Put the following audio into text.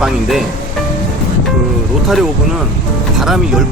빵인데 그 로타리 오븐은 바람이